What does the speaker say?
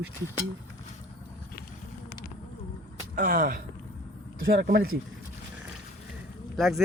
তুষার, একটা মারিছি। লাগছে।